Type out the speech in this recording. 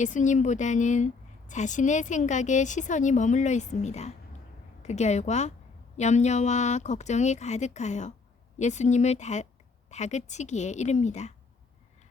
예수님보다는 자신의 생각에 시선이 머물러 있습니다. 그 결과 염려와 걱정이 가득하여 예수님을 다그치기에 이릅니다.